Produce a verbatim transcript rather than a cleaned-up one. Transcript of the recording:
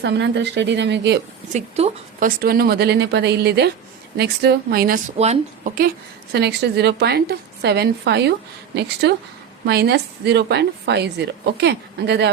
ಸಮಾನಾಂತರ ಶ್ರೇಣಿ ನಮಗೆ ಸಿಕ್ತು. ಫಸ್ಟ್ ಒನ್ ಮೊದಲನೇ ಪದ ಇಲ್ಲಿದೆ. Next minus one, okay. So next zero point seven five, next minus zero point five zero, okay. ಹಂಗಾದ್ರೆ.